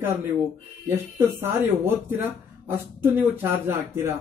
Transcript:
ನೀವು ಎಷ್ಟು ಸಾರಿ ಓದ್ತೀರಾ ಅಷ್ಟು ನೀವು ಚಾರ್ಜ್ ಆಗ್ತೀರಾ.